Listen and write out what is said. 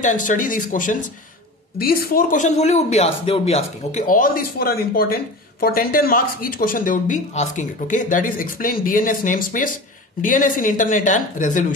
And study these questions. These four questions only would be asked, they would be asking. Okay, all these four are important. For 10-10 marks each question they would be asking it. Okay, that is explain DNS namespace, DNS in internet and resolution.